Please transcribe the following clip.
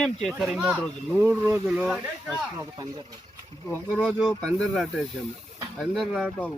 ఏం చేశారు ఈ 3 రోజులు? 3 రోజులు ఒకరోజు పందిరి రాట వేసాము. పందిరి రాట.